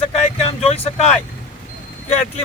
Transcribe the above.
શકાય કે આમ જોઈ શકાય કે એટલી.